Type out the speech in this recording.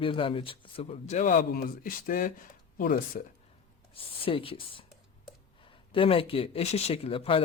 1'den 1 çıktı 0. Cevabımız işte burası. 8. Demek ki eşit şekilde paylaştığımız.